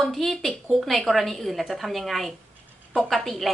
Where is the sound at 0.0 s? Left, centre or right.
Centre.